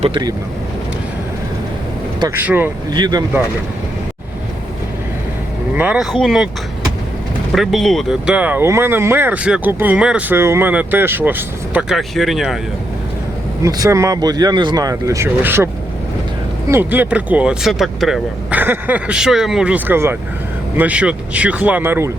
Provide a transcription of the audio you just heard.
Потрібно. Так що їдемо далі. На рахунок приблуди, да, у мене Мерс, я купив Мерс, і у мене теж ось така херня є. Ну це, мабуть, я не знаю для чого. Щоб, ну, для приколу, це так треба. Що я можу сказати насчет чехла на руль?